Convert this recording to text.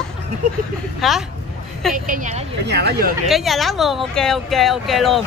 Hả? Cây nhà lá vườn. Cây nhà lá vườn. Cây nhà lá vườn, ok ok ok luôn.